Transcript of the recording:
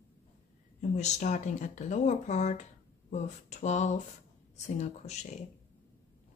And we're starting at the lower part with 12 single crochet.